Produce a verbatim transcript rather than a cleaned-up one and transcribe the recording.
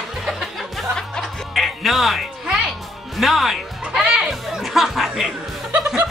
At nine. Ten. Nine. Ten. Nine.